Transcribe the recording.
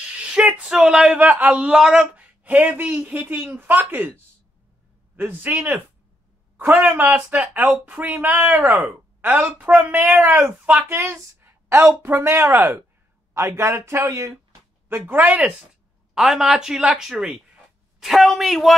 Shits all over a lot of heavy-hitting fuckers. The Zenith Chronomaster El Primero. El Primero, fuckers. El Primero. I gotta tell you, the greatest. I'm Archie Luxury. Tell me what.